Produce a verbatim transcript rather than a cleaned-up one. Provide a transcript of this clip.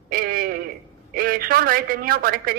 Eh, eh, yo lo he tenido por experiencia.